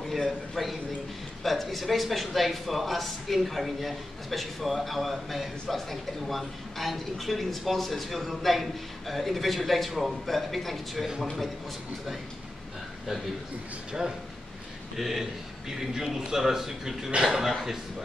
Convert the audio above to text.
Be a great evening, but it's a very special day for us in Kyrenia, especially for our mayor, who'd like to thank everyone, and including the sponsors who he'll name individually later on. But a big thank you to everyone who made it possible today. Tabii. Birinci Uluslararası Kültür ve Sanat Festivali.